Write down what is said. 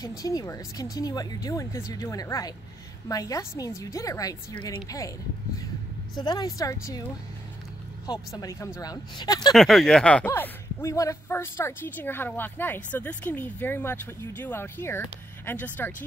Continuers, continue what you're doing because you're doing it right. My yes means you did it right, so you're getting paid. So then I start to hope somebody comes around. Yeah. But we want to first start teaching her how to walk nice. So this can be very much what you do out here and just start teaching.